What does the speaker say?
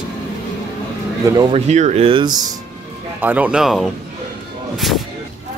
And then over here is, I don't know.